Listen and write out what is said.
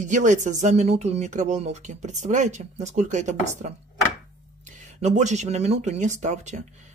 И делается за минуту в микроволновке. Представляете, насколько это быстро? Но больше, чем на минуту, не ставьте.